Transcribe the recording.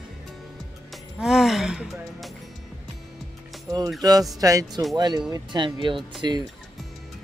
So just try to while away time here until.